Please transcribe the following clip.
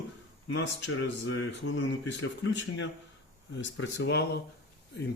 У нас через хвилину після включення спрацювало.